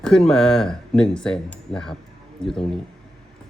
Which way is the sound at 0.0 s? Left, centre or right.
Centre.